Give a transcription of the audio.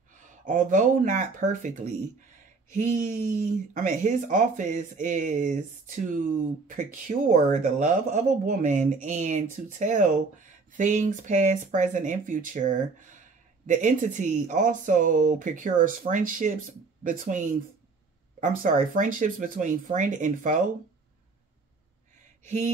Although not perfectly, his office is to procure the love of a woman and to tell things past, present, and future. The entity also procures friendships between friend and foe. He